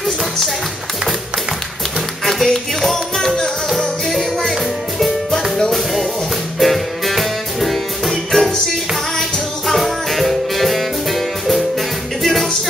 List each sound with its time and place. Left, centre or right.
2.4 s music: centre
6.6 s music: centre
8.1 s music: centre
9.8 s music: centre